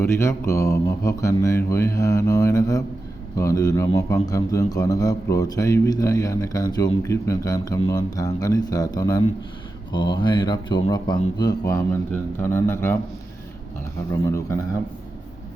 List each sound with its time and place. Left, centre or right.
0.0 s a man's voice: centre
14.3 s a man's voice: centre